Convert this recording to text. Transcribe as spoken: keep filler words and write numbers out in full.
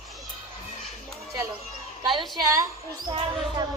ચલો, કયું છે આ?